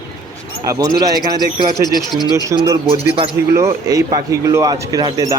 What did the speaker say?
আর বন্ধুরা, এখানে দেখতে পাচ্ছ যে সুন্দর সুন্দর বদ্যি পাখিগুলো, এই পাখিগুলো আজকের হাটে দাম।